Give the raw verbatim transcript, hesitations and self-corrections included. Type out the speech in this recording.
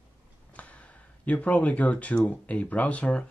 You probably go to a browser.